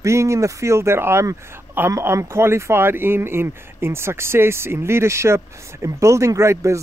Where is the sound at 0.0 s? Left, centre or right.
Right.